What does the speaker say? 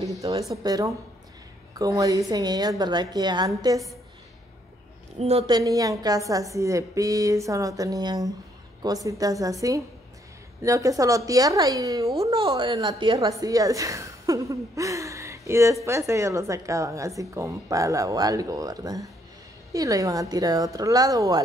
Y todo eso, pero como dicen ellas, ¿verdad? Que antes no tenían casa así de piso, no tenían cositas así. Lo que solo tierra y uno en la tierra así, así. Y después ellos lo sacaban así con pala o algo, ¿verdad? Y lo iban a tirar a otro lado o al